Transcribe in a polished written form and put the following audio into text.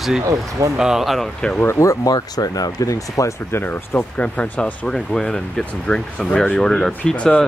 Oh, it's wonderful. I don't care. We're at Mark's right now, getting supplies for dinner. We're still at the grandparents' house, so we're going to go in and get some drinks, and we already ordered our pizza.